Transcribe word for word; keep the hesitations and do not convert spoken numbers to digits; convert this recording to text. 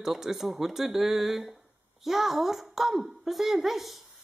Dat is een goed idee. Ja hoor, kom, we zijn weg.